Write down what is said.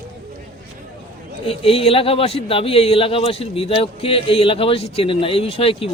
এই এলাকাবাসীর দাবি, এই এলাকাবাসীর বিধায়ককে এই এলাকাবাসী চেনেন না, এই বিষয়ে কি?